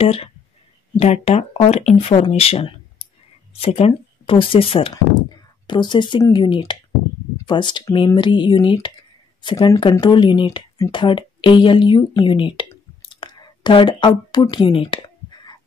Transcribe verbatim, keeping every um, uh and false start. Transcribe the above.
Data or information. Second, processor. Processing unit. First, memory unit, second, control unit, and third, A L U unit. Third, output unit.